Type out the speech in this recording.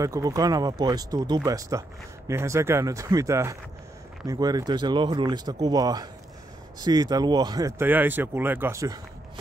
Koko kanava poistuu tubesta, niin eihän sekään nyt mitään niin kuin erityisen lohdullista kuvaa siitä luo, että jäisi joku legacy.